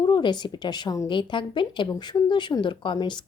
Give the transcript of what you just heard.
পুরো রেসিপিটার সঙ্গেই থাকবেন এবং সুন্দর সুন্দর কমেন্টস।